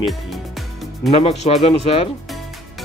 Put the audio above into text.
मेथी, नमक स्वाद अनुसार।